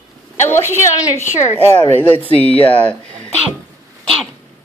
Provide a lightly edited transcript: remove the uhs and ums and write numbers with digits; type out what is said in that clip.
I wash it on your shirt. All right, let's see. Dad.